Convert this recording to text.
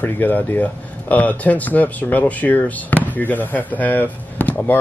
Pretty good idea. 10 snips or metal shears. You're going to have to have a